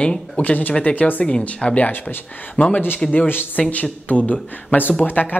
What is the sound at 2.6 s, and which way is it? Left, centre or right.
Speech, left.